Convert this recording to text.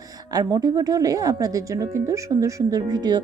আর motivate হলে আপনাদের জন্য কিন্তু সুন্দর সুন্দর ভিডিও।